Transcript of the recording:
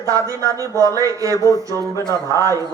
দাদি নানি বলে এ বউ চলবে না ভাই।